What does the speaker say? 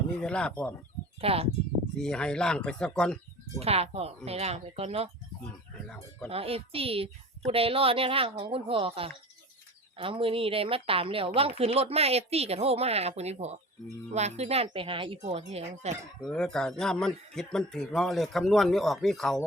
มีเวลาพร้อม ค่ะ สิให้ล่างไปซะก่อน ค่ะพ่อให้ล่างไปก่อนเนาะ ให้ล่างไปก่อน อ๋อ FC ผู้ใดรอแนวทางของคุณพ่อค่ะ เอามือนี้ได้มาตามแล้วว่างขึ้นรถมา FC ก็โทรมาหาคุณนี่พ่อ ว่าคือนั่นไปหาอีพ่อแท้ว่าซั่น เออกะยามมันผิดมันถูกเนาะเลขคำนวณมีออกมีเข้า